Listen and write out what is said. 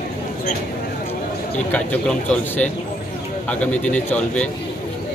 এই কার্যক্রম চলছে, আগামী দিনে চলবে।